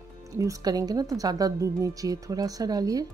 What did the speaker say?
Use करेंगे ना तो ज़्यादा दूध नहीं चाहिए, थोड़ा सा डालिए।